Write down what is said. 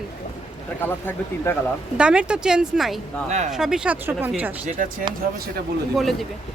এটা কালার থাকবে তিনটা কালার। দামের তো চেঞ্জ নাই, না। সবই 750। যেটা চেঞ্জ হবে সেটা বলে দিবে। বলে দিবে।